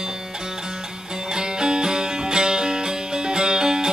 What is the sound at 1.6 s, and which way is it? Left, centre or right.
Music, right.